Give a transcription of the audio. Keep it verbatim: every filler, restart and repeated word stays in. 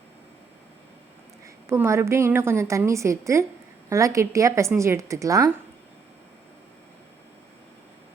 இப்போ மறுபடியும் இன்னும் கொஞ்சம் தண்ணி சேர்த்து நல்லா கெட்டியாக பிசைஞ்சு எடுத்துக்கலாம்.